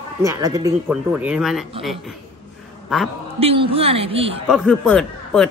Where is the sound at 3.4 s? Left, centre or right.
Centre.